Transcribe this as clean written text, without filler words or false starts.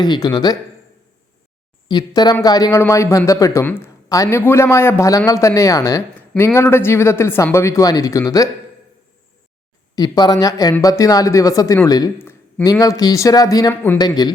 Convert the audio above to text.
ആഗ്രഹിക്കുന്നത്. ഇത്തരം കാര്യങ്ങളുമായി ബന്ധപ്പെട്ടും അനുകൂലമായ ഫലങ്ങൾ തന്നെയാണ് നിങ്ങളുടെ ജീവിതത്തിൽ സംഭവിക്കുവാനിരിക്കുന്നത്. ഇപ്പറഞ്ഞ 84 ദിവസത്തിനുള്ളിൽ നിങ്ങൾക്ക് ഈശ്വരാധീനം ഉണ്ടെങ്കിൽ.